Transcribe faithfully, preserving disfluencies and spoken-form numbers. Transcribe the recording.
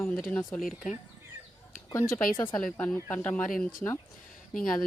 வந்துட்டு நான் சொல்லியிருக்கேன். கொஞ்சம் பைசா செலவு பண் பண்ணுற மாதிரி இருந்துச்சுன்னா நீங்கள் அதில்.